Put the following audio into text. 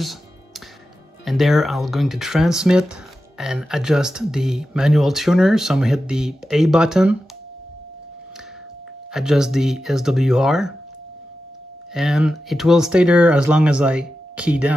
And there I'm going to transmit and adjust the manual tuner. So I'm gonna hit the A button, adjust the SWR, and it will stay there as long as I key down.